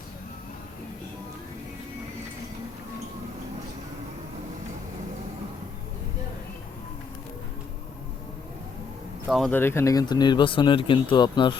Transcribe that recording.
তো আমাদের এখানে কিন্তু নির্বাচনের কিন্তু আপনার।